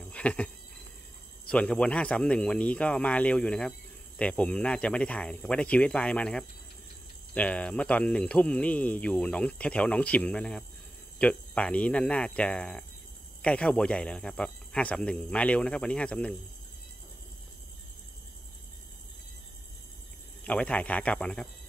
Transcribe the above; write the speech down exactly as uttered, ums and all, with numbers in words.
ส่วนขบวน ห้าสามหนึ่ง วันนี้ก็มาเร็วอยู่นะครับ แต่ผมน่าจะไม่ได้ถ่ายนะครับก็ได้ คิว เอส วาย มานะครับ เอ่อเมื่อตอนหนึ่งทุ่มนี่อยู่หนองแถวแถวหนองฉิมแล้วนะครับ จนป่านี้นั่นน่าจะ ใกล้เข้าบัวใหญ่แล้วนะครับห้าสามหนึ่งมาเร็วนะครับ วันนี้ ห้าสามหนึ่ง เอาไว้ถ่ายขากลับเอานะครับ